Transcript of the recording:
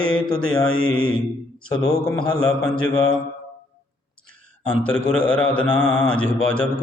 تدھ آئی۔ شلوک محلہ پنجواں۔ انتر گر آرادھنا، جہبا جپ۔